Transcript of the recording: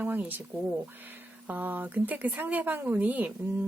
상황이시고, 근데 그 상대방분이,